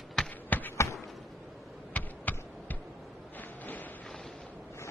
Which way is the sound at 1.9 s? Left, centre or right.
Left.